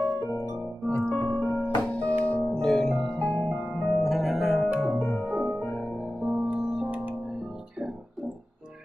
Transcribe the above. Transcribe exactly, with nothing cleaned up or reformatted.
Noon.